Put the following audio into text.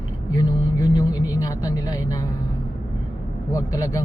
Yun yung iniingatan nila eh, na huwag talagang.